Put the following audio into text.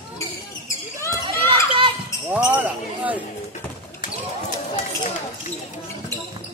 Voilà. Allez.